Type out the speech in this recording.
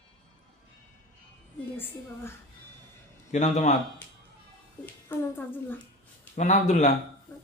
গেছি বাবা। কি নাম তোমার? আমার নাম আব্দুল্লাহ। তোমার নাম আব্দুল্লাহ।